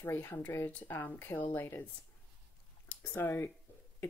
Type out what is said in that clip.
300 kilolitres. So it